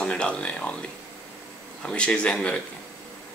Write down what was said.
हमने डालने हैं ओनली, हमेशा ही जहन में रखें।